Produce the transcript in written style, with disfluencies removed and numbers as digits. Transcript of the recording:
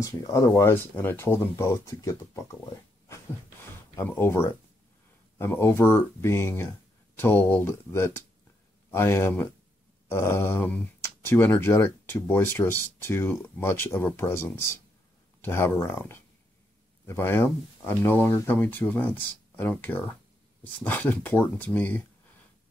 Me otherwise, and I told them both to get the fuck away. I'm over it. I'm over being told that I am too energetic, too boisterous, too much of a presence to have around. If I am, I'm no longer coming to events. I don't care. It's not important to me.